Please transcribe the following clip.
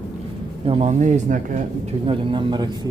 Ja, már néznek, úgyhogy nagyon nem merek.